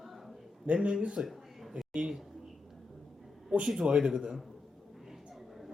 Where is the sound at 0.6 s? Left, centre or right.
Right.